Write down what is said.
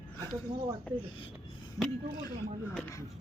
आता तुम्हाला वाटतंय का? मी तिथं उभा होतो ना मागे मागे.